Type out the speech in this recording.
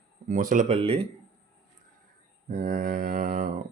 Musalapalli.